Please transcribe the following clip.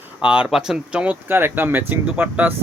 আর পাচ্ছেন চমৎকার একটা ম্যাচিং দুপাট্টা।